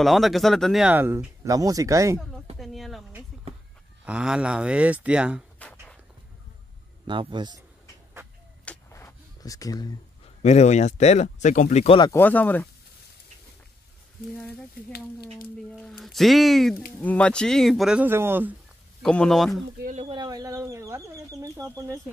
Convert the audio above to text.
La onda que usted le tenía la música ahí. Solo tenía la música. Ah, la bestia. No, pues. Pues que. Mire, doña Estela, se complicó la cosa, hombre. Y la verdad que hicieron un video. Sí, machín, por eso hacemos. ¿Cómo no van? Como que yo le fuera a bailar a don Eduardo, ella también se va a poner su.